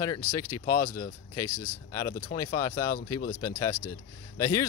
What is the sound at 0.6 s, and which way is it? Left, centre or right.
Speech, left.